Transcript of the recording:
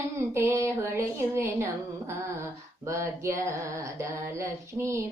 ಅಂತೆ ಹೊಳೆಯುವೆ ನಮ್ಮ ಭಾಗ್ಯದ ಲಕ್ಷ್ಮೀ.